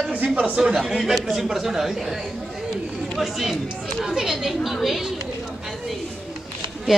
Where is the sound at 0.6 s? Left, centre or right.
Centre.